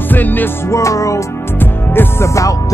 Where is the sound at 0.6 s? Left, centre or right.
Left.